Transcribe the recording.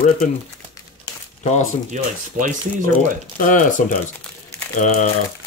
Ripping, tossing. Do you like splice these or what? Sometimes.